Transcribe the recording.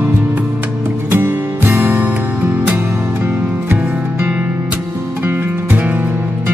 (no speech)